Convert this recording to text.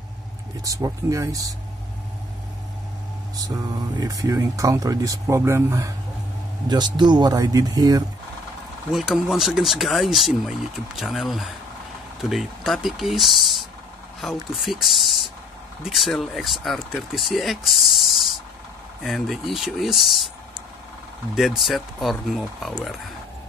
It's working, guys. So if you encounter this problem, just do what I did here. Welcome once again, guys, in my YouTube channel. Today's topic is how to fix Dixell XR30CX, and the issue is dead set or no power.